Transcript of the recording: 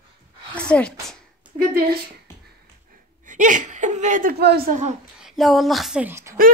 خسرت. قديش؟ يخرب بيتك فوز. لا والله خسرت.